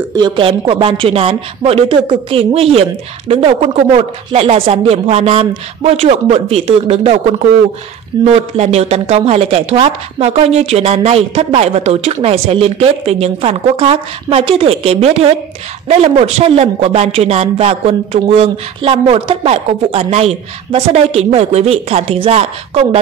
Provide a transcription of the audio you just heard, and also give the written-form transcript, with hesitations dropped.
Yếu kém của ban chuyên án, mọi đối tượng cực kỳ nguy hiểm. Đứng đầu quân khu 1 lại là gián điệp Hoa Nam, mua chuộc một vị tướng đứng đầu quân khu 1 là nếu tấn công hay là chạy thoát mà coi như chuyên án này thất bại và tổ chức này sẽ liên kết với những phản quốc khác mà chưa thể kể biết hết. Đây là một sai lầm của ban chuyên án và quân Trung ương, là một thất bại của vụ án này. Và sau đây kính mời quý vị khán thính giả cùng đón.